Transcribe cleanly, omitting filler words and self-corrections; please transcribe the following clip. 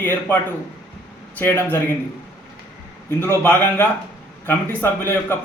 ఏర్పాటు చేయడం జరిగింది. ఇందులో భాగంగా కమిటీ సభ్యుల యొక్క